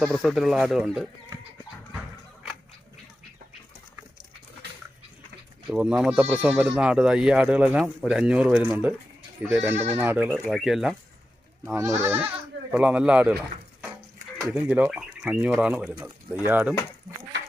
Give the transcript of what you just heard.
പ്രസവത്തിലുള്ള ആടുകളുണ്ട്. ഒന്നാമത്തെ പ്രസവം വരുന്ന ആട്, ഈ ആടുകളെല്ലാം ഒരു 500 വരുന്നുണ്ട്. ഇത് 2-3 ആടുകൾ, ബാക്കിയെല്ലാം 400 ആണ്. കൊള്ളാം, നല്ല ആടുകളാണ്. ഇതും കിലോ 500 വരുന്നത്. ഈ ആടും.